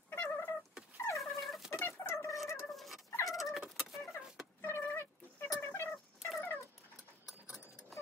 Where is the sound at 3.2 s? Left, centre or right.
Left.